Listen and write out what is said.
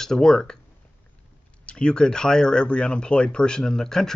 The work. You could hire every unemployed person in the country.